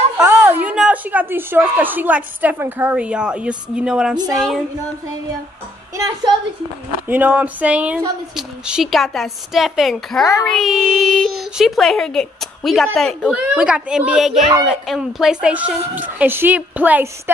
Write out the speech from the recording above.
Oh, you know she got these shorts because she likes Stephen Curry, y'all. You know what I'm saying? You know what I'm saying, yeah. You know, show the TV. You know what I'm saying? Show the TV. She got that Stephen Curry. She played her game. We got the NBA game on PlayStation, and she plays.